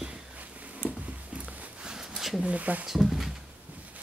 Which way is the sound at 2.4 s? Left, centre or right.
Right.